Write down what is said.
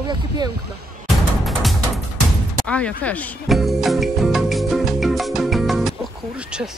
Jakie piękne. A, ja też. O kurczę.